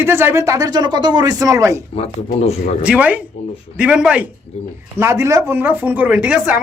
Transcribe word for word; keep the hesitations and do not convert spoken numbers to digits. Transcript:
নিতে চাইবেন তাদের জন্য কত বড় ইসমাইল ভাই? মাত্র পনেরোশো টাকা। জি ভাই। পনেরোশো। দিবেন ভাই? দিবো। না দিলে বন্ধুরা ফোন করবেন, ঠিক আছে?